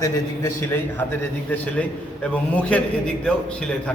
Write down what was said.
হাতের এদিক দিয়ে সেলাই, হাতের এদিক দিয়ে সেলাই এবং মুখের এদিক দিয়েও সেলাই থাকে।